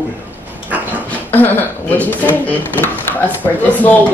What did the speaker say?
What'd you say? I squirt this.